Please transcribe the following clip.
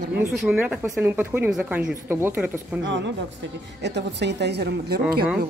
Ну, слушай, в Эмиратах постоянно мы подходим, заканчивается. То блотер, то спонжи. А, ну да, кстати. Это вот санитайзером для руки.